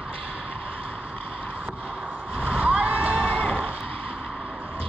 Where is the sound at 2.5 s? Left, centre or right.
Centre.